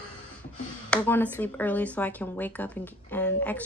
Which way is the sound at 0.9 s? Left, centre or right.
Centre.